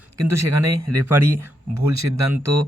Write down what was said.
কিন্তু সেখানে রেফারি ভুল সিদ্ধান্ত।